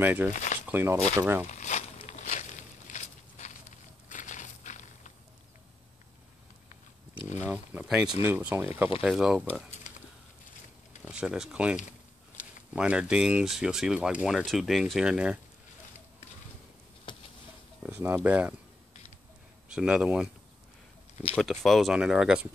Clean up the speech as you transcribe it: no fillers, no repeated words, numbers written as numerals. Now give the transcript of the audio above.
Major. It's clean all the way around. You know, the paint's new. It's only a couple days old, but I said it's clean. Minor dings. You'll see like one or two dings here and there. It's not bad. It's another one. And put the foes on it there. I got some.